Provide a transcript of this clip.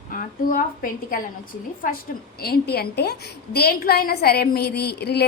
Two of pentacle అని వచ్చింది. First ఏంటి అంటే దేంట్లో అయినా సరే మీది.